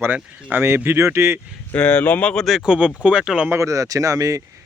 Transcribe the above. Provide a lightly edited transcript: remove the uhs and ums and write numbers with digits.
পারেন। আমি ভিডিওটি লম্বা করতে খুব খুব একটা লম্বা করতে যাচ্ছি না। আমি।